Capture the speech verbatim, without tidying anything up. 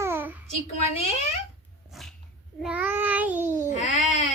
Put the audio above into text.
চিক মানে? হ্যাঁ।